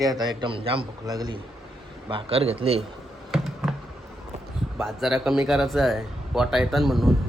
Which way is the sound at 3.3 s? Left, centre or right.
Centre.